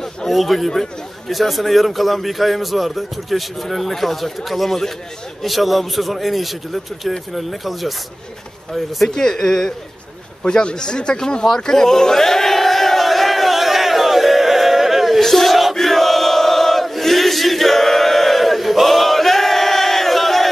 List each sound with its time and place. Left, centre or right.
0.3 s speech: centre
9.1 s speech: centre
10.4 s a sound: left; by 15.2 s centre
15.2 s chant: centre